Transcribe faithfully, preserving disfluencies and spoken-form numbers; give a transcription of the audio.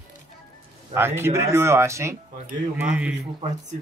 Aqui brilhou, eu acho, hein? Quando eu e o Marcos for participar.